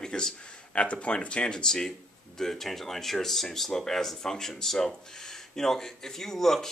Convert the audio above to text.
Because at the point of tangency, the tangent line shares the same slope as the function. So, you know, if you look